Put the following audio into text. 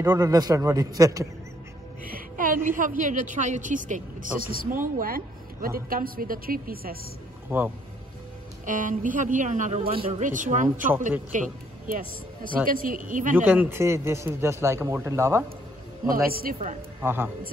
Don't understand what you said. And we have here the trio cheesecake. It's just a small one, but it comes with the 3 pieces. Wow. And we have here another one, the rich warm chocolate cake. Yes. As you can see, even you can say this is just like a molten lava. No, like it's different. It's